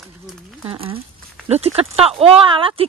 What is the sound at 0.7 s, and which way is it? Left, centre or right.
Speech, centre.